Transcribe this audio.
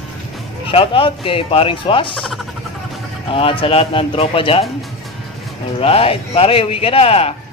Shout out kay Paring Swas. At sa lahat ng tropa dyan. Alright, pare, uwi ka na.